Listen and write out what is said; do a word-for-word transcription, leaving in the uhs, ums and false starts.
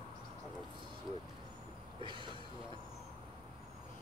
I got sick. Yeah.